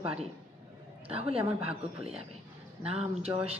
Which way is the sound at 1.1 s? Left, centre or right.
Right.